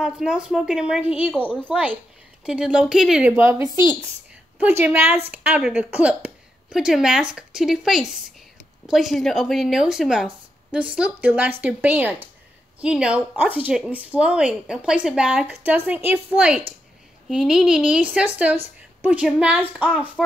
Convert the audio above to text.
No smoking American Eagle in flight. It is located above the seats. Put your mask out of the clip. Put your mask to the face. Place it over the nose and mouth. The slip the elastic band. You know, oxygen is flowing and place it back doesn't inflate. You need systems. Put your mask on first.